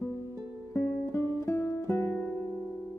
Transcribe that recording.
(no speech)